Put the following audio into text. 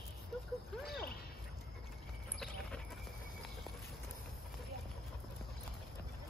Good, good girl.